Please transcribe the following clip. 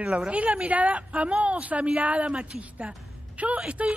Es la mirada, famosa mirada machista. Yo estoy